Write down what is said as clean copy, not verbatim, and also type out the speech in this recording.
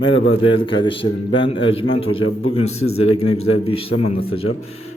Merhaba değerli kardeşlerim, ben Ercüment Hoca. Bugün sizlere yine güzel bir işlem anlatacağım.